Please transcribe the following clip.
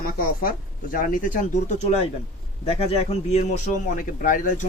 ধামাকা অফার। তো যারা নিতে চান দ্রুত চলে আসবেন। দেখা যায় এখন বিয়ের মৌসুম, অনেকে ব্রাইডালের জন্য।